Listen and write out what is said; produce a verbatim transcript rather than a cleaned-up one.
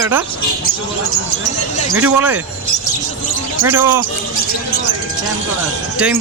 এটা মিঠু বলে, মিঠু। টেম।